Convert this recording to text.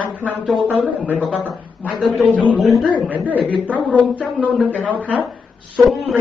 ញ់ថ្នាំចូលទៅហ្នឹង មិនមែនប្រកាសថាបាញ់ទៅចូលវូវូទេ មិនមែនទេ។ វាត្រូវរងចាំនៅនឹងគេហៅថាសុំ។